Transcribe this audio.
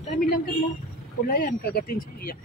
Dami lang mo. Kulayan, kagatin siya. Iyak.